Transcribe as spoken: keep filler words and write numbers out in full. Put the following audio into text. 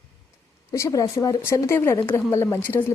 వృషభ రాశి వారు శనిదేవుడి అనుగ్రహం వల్ల మంచి రోజులు.